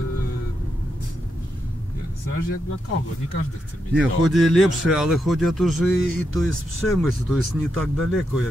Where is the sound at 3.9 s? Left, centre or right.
Centre.